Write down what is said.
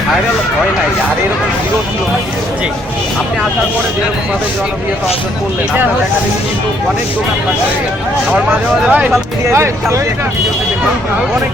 Viral হয় নাই আর এরকম হিরো ছিল না। জি। আপনি আসার পরে যেরকম ভাবে জনপ্রিয়তা অর্জন করলেন, আপনার দেখা দেখি কিন্তু অনেক দোকানপাট হয়ে গেছে। আবার মাঝে মাঝে সোশ্যাল মিডিয়ায় দেখি, কালকে একটা ভিডিওতে দেখলাম অনেক।